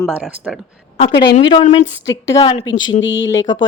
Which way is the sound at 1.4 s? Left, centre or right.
Left.